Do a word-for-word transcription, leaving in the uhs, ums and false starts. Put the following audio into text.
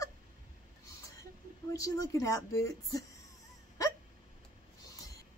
What you looking at, Boots?